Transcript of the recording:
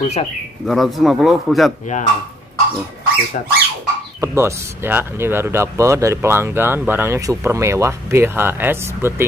Full set. 250 full set. Ya. Full set. Dapet bos ya, ini baru dapet dari pelanggan, barangnya super mewah, BHS.